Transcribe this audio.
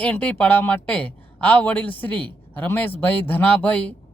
Entry પાડવા માટે આ વડીલ શ્રી રમેશભાઈ ધનાભાઈ.